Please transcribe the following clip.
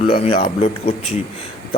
আমি আপলোড করছি।